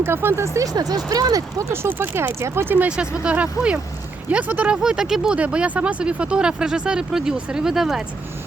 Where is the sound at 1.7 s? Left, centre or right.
Right.